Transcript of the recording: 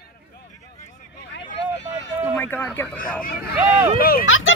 Oh my God, get the ball. Up the